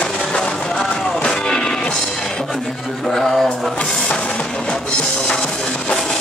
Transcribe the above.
Nothing in the ground.